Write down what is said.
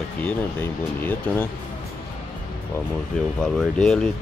Aqui, né? Bem bonito, né? Vamos ver o valor dele.